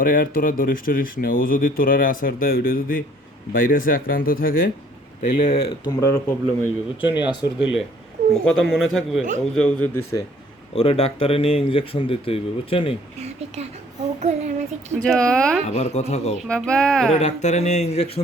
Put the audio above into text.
আরে আর তোরা ধরিস টরিস না, ও যদি তোরারে আসার দেয়, ওইটা যদি ভাইরাসে আক্রান্ত থাকে তাইলে তোমরারও প্রবলেম হইবে, বুঝছো নি? আসর দিলে কথা মনে থাকবে, ও যে দিছে, ওরা ডাক্তারে নিয়ে ইঞ্জেকশন দিতে হইবে, বুঝছো নি? না বেটা, ও গলার মাঝে কি আবার কথা কও। বাবা। ওরা ডাক্তারে নিয়ে ইঞ্জেকশন।